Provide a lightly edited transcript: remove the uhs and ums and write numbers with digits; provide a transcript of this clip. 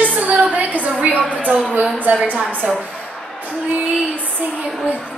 Just a little bit, because it reopens old wounds every time, so please sing it with